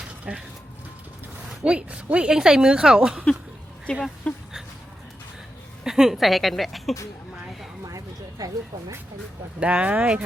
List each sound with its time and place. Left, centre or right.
0.3 s speech: centre
1.6 s speech: centre
4.3 s speech: left
5.8 s speech: centre
8.4 s speech: right
9.6 s speech: centre